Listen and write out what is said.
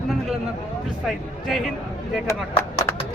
ಅಭಿನಂದನೆಗಳನ್ನು ತಿಳಿಸ್ತಾ ಇದ್ದೀನಿ. ಜೈ ಹಿಂದ್, ಜೈ ಕರ್ನಾಟಕ.